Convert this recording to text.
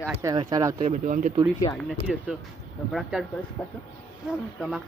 આ વરસાદ આવતો બધું આમ જતું રહ્યું છે, આવ્યું નથી દોસ્તો. તો બ્રક ચાલુ કરીશ પાછું, બરાબર. તમાકુ.